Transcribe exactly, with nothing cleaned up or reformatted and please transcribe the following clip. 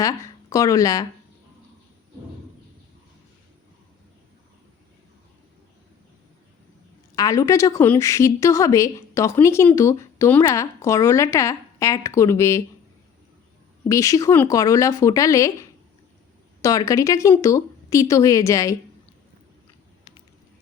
করলা। আলুটা যখন সিদ্ধ হবে তখনই কিন্তু তোমরা করলাটা অ্যাড করবে। বেশিক্ষণ করলা ফোটালে তরকারিটা কিন্তু তিতো হয়ে যায়।